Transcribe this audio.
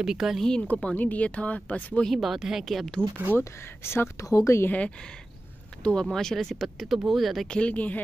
अभी कल ही इनको पानी दिया था, बस वही बात है कि अब धूप बहुत सख्त हो गई है, तो अब माशाल्लाह से पत्ते तो बहुत ज़्यादा खिल गए हैं।